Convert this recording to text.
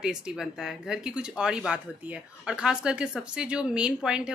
Tasty बनता है, घर की कुछ और ही बात होती है। और ख़ास करके सबसे जो मेन पॉइंट है।